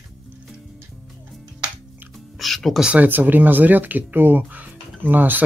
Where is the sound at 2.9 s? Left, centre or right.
Right.